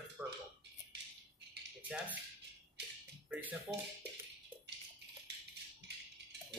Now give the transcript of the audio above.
Purple. Make sense? Pretty simple.